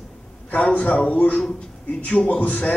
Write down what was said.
Carlos Araújo e Dilma Rousseff.